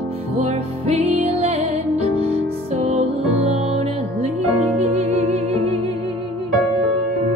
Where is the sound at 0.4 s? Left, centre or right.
Right.